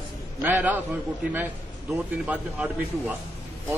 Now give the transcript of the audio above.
मैं राधा स्वामी कोठी में 2-3 बार एडमिट हुआ। और।